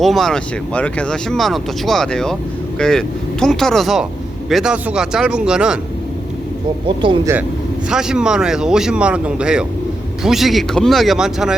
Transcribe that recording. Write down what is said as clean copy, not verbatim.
5만원씩 뭐 이렇게 해서 10만원 또 추가가 돼요. 그 통틀어서 메다수가 짧은 거는 뭐 보통 이제 40만원에서 50만원 정도 해요. 부식이 겁나게 많잖아요.